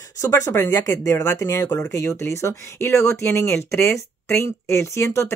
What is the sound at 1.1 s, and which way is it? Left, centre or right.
Speech, left.